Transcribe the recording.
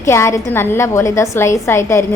Carrot നല്ല പോലെ ഇതാ സ്ലൈസ് ആയിട്ട് അരിഞ്ഞ്.